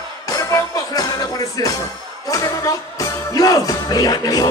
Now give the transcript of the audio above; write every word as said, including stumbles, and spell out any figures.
What the bomb buckler up on the stage, man? Come on, go. Yo, me and the